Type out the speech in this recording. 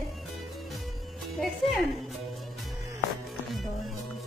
দেখছেন?